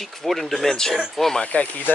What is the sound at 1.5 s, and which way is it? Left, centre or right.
Speech, left.